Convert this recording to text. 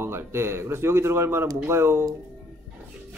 갈 때. 그래서 여기 들어갈 말은 뭔가요?